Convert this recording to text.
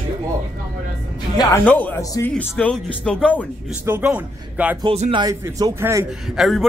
Yeah, I know. I see you still going. You're still going. Guy pulls a knife. It's okay. Everybody.